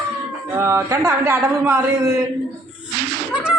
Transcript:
കണ്ട അവന്റെ അടവ് മാറിയത്.